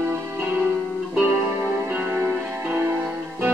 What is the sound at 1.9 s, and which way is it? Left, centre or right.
Music, right.